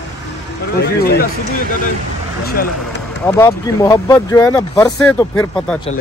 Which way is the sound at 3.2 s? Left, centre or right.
Centre.